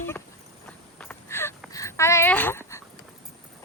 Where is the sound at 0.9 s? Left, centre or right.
Centre.